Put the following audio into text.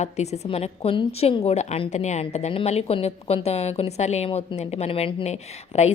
తీసేసి మనకు కొంచెం కూడా అంటనే అంటదండి. మళ్ళీ కొన్నిసార్లు ఏమవుతుందంటే మనం వెంటనే రైస్.